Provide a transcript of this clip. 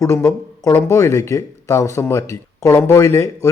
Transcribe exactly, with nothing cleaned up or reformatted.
കുടുംബം കൊളംബോയിലേക്ക് താമസം മാറ്റി. കൊളംബോയിലെ.